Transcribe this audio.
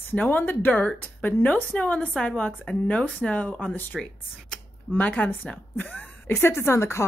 Snow on the dirt, but no snow on the sidewalks and no snow on the streets. My kind of snow. Except it's on the car.